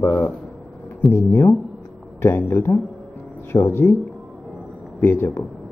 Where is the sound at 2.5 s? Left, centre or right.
Left.